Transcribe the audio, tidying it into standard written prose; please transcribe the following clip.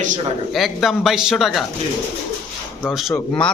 টাকা। একদম 2200 টাকা। দর্শক।